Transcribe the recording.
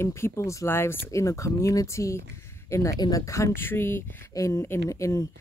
In people's lives, in a community, in a country, in